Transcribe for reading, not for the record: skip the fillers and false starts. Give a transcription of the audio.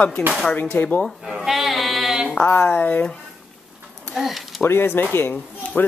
Pumpkin carving table. Hey. Hi. What are you guys making? What